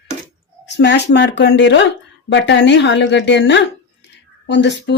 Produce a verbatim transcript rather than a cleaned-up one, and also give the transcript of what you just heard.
Smash ಮಾಡ್ಕೊಂಡಿರೋ ಬಟಾಣಿ, ಆಲೂಗಡ್ಡೆಯನ್ನು ಒಂದು ಸ್ಪೂನ್.